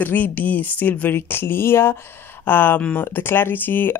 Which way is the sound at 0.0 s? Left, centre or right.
Left.